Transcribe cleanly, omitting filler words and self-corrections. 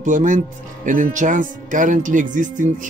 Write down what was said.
Supplement and enhance currently existing.